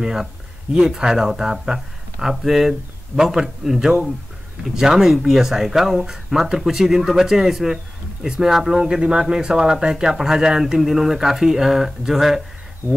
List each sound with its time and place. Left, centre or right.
0.0 s speech: centre